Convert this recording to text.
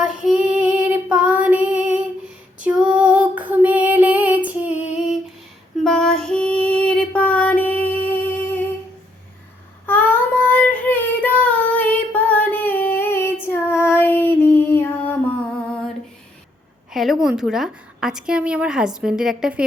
বাহির পানে চোখ মেলেছি, বাহির পানে আমার হৃদয় পানে চাইনি আমার। হ্যালো বন্ধুরা, আজকে আমি আমার হাজব্যান্ডের একটা